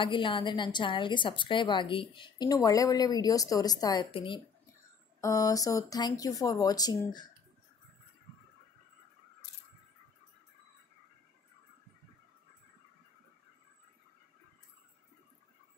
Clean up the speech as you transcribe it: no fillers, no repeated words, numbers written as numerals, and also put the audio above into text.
ಆಗಿಲ್ಲ ಅಂದರೆ ನನ್ನ ಚಾನಲ್ಗೆ ಸಬ್ಸ್ಕ್ರೈಬ್ ಆಗಿ. ಇನ್ನೂ ಒಳ್ಳೆ ಒಳ್ಳೆ ವೀಡಿಯೋಸ್ ತೋರಿಸ್ತಾ ಇರ್ತೀನಿ. So thank you for watching.